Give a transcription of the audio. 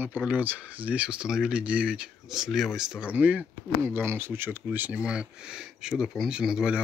Напролет здесь установили 9 с левой стороны, ну, в данном случае откуда снимаю, еще дополнительно два.